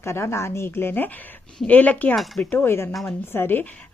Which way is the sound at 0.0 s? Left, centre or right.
Left.